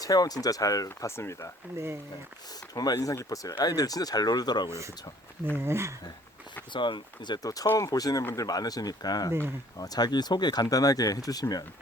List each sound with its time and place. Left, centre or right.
0.0 s speech: left
0.9 s speech: left
2.7 s speech: left
5.5 s speech: right
6.7 s speech: left
7.4 s speech: left